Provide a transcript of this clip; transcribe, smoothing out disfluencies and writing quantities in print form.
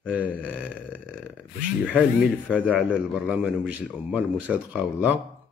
باش يحال الملف هذا على البرلمان ومجلس الأمة المصادقة ولا.